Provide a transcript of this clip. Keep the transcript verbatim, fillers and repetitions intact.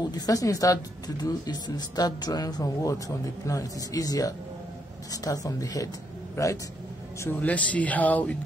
The first thing you start to do is to start drawing from what? From the plan. It is easier to start from the head, right? So let's see how it